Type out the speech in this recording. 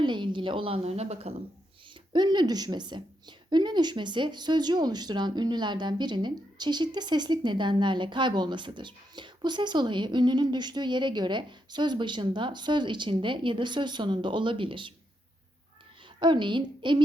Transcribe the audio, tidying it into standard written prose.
İlgili olanlarına bakalım. Ünlü düşmesi. Ünlü düşmesi sözcüğü oluşturan ünlülerden birinin çeşitli seslik nedenlerle kaybolmasıdır. Bu ses olayı ünlünün düştüğü yere göre söz başında, söz içinde ya da söz sonunda olabilir. Örneğin.